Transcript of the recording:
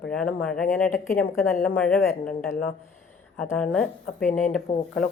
അപ്പോഴാണ് മഴ ഇങ്ങനെ ഇടയ്ക്ക് നമുക്ക് നല്ല മഴ വരുന്നുണ്ടല്ലോ, അതാണ്. പിന്നെ അതിന്റെ പൂക്കൾ.